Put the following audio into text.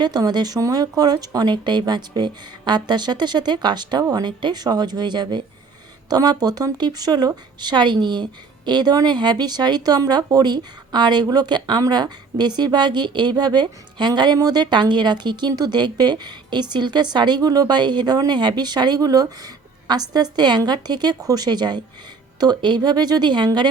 তোমাদের সময়ের খরচ অনেকটাই বাঁচবে আর তার সাথে সাথে কাজটাও অনেকটাই সহজ হয়ে যাবে। তো আমার প্রথম টিপস হলো শাড়ি নিয়ে। এই ধরনের হ্যাভি শাড়ি তো আমরা পরি, আর এগুলোকে আমরা বেশিরভাগই এইভাবে হ্যাঙ্গারের মধ্যে টাঙিয়ে রাখি, কিন্তু দেখবে এই সিল্কের শাড়িগুলো বা এই ধরনের হ্যাভি শাড়িগুলো আস্তে আস্তে হ্যাঙ্গার থেকে খসে যায়। তো এইভাবে যদি হ্যাঙ্গারের